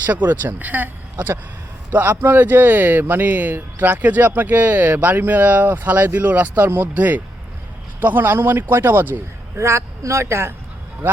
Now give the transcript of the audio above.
চিকিৎসা করেছেন? হ্যাঁ। আচ্ছা, তো আপনার এই যে মানে ট্রাকে যে আপনাকে বাড়ি মেরা ফালাই দিল রাস্তার মধ্যে, তখন আনুমানিক কয়টা বাজে? রাত 9টা।